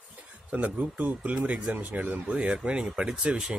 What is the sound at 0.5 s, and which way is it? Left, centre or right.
Speech, right.